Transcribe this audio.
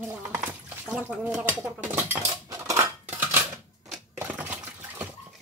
Nila. Alam ko anong nilagay ko dyan kanina.